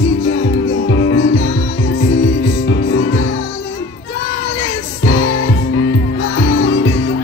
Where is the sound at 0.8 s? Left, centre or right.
Left.